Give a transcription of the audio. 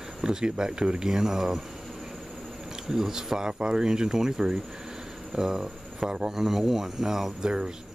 But let's get back to it again. It's Firefighter Engine 23, Fire Department number 1. Now there's